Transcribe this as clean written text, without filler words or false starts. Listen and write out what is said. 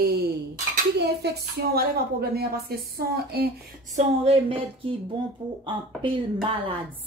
Ki gen enfeksyon, whatever pwoblèm ya, paske son remèd ki bon pou anpil maladi.